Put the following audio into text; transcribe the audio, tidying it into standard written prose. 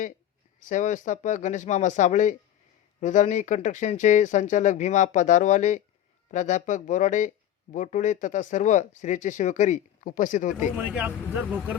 सेवा व्यवस्थापक गणेश मामा साबळे, रुद्राणी कंस्ट्रक्शनचे संचालक भीमाप्पा दारवाले, प्राध्यापक बोराडे, बोटुळे तथा सर्व श्रेयचे सेवेकरी उपस्थित होते. म्हणे की आप जर भोकर.